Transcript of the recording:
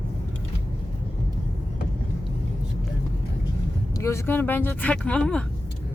Gözlüklerimi takayım da. Gözlüklerini bence takma ama.